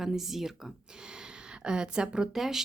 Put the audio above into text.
Не зірка. Це про те,